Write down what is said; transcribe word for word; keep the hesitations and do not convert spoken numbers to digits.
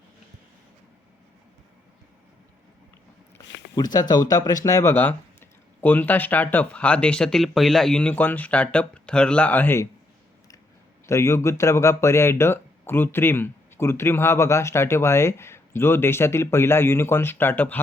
पुढचा चौथा प्रश्न आहे बघा, कोणता स्टार्टअप हा देशातील पहिला युनिकॉर्न स्टार्टअप ठरला आहे? तर योग्य उत्तर बघा पर्याय ड, कृत्रिम. कृत्रिम हा बघा स्टार्टअप आहे जो देशातील पहिला युनिकॉर्न स्टार्टअप हा.